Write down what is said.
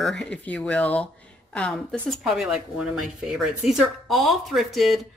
If you will. This is probably like one of my favorites. These are all thrifted.